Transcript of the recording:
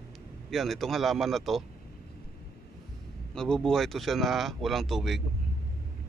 Yan, itong halaman na to, nabubuhay ito siya na walang tubig.